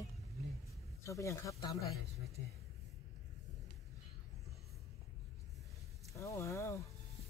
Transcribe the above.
ชอบเป็นอย่างครับตามไป Right there. Oh wow.